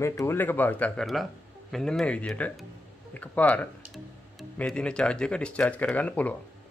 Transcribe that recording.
මේ ටූල් එක භාවිතා කරලා මෙන්න මේ විදියට එකපාර මේ තියෙන චාර්ජ් එක ඩිස්චාර්ජ් කරගන්න පුළුවන්.